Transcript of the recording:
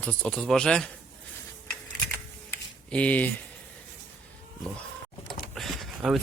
O to zboże. I no. A my